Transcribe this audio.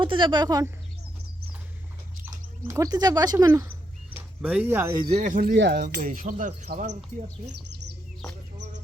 ঘুরতে যাবো এখন, ঘুরতে যাবো, আসো মানু। ভাইয়া, এই যে এখন ইয়া, এই সন্ধ্যার খাবার কি আছে?